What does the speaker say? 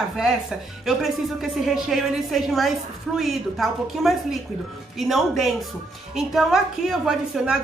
Travessa, eu preciso que esse recheio ele seja mais fluido, tá? Um pouquinho mais líquido e não denso. Então aqui eu vou adicionar